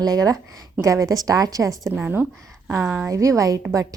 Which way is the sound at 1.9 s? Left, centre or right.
Right.